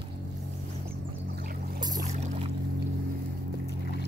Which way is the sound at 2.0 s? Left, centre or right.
Right.